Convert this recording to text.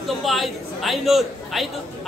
95 500 5.